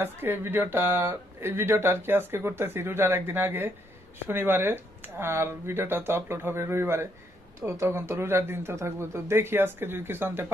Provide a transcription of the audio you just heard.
আজকে এই ভিডিওটা আর কি আজকে করতেছি রোজার একদিন আগে শনিবারে, আর ভিডিওটা তো আপলোড হবে রবিবারে, তো তখন তো রোজার দিন তো থাকবো। তো দেখি আজকে যদি কিছু আনতে।